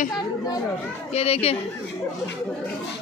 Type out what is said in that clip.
ये देखिए।